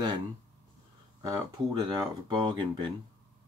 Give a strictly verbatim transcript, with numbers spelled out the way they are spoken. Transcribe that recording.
Then uh, I pulled it out of a bargain bin.